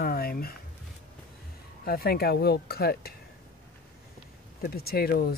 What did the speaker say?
Time. I think I will cut the potatoes.